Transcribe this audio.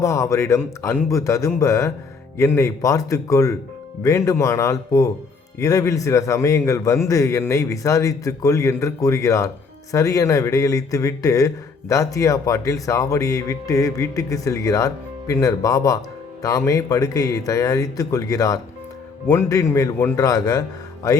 அவரிடம் அன்பு ததும்ப, என்னை பார்த்துக்கொள், வேண்டுமானால் போ, இரவில் சில சமயங்கள் வந்து என்னை விசாரித்துக்கொள் என்று கூறுகிறார். சரியென விடையளித்துவிட்டு தாத்தியா பாட்டில் சாவடியை விட்டு வீட்டுக்கு செல்கிறார். பின்னர் பாபா தாமே படுக்கையை தயாரித்து கொள்கிறார். ஒன்றின் மேல் ஒன்றாக.